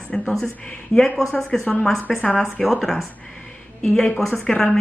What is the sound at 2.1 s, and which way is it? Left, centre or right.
Speech, centre.